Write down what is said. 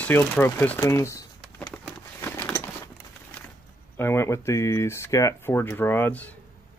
Sealed Pro pistons. I went with the Scat forged rods.